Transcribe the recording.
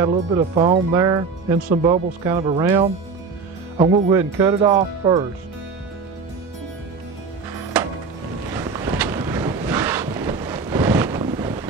A little bit of foam there and some bubbles kind of around. I'm going to go ahead and cut it off first.